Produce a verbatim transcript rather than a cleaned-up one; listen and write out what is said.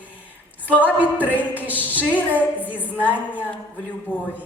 Слова підтримки, щире зізнання в любові.